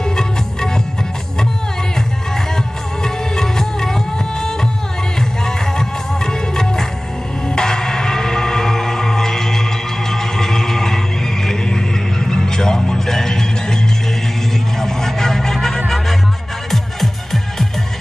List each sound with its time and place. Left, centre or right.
0.1 s music: centre
3.0 s music: centre
14.8 s vehicle: centre
16.7 s music: centre